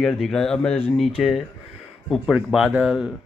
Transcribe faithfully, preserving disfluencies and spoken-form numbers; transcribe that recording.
दिख रहा है। अब मैं नीचे ऊपर बादल।